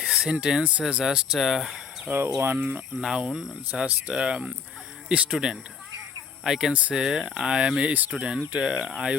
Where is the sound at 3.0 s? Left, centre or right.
Centre.